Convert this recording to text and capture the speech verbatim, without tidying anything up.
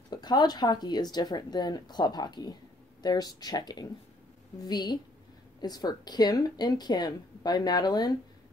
But college hockey is different than club hockey. There's checking. V is for Kim and Kim by Madeline.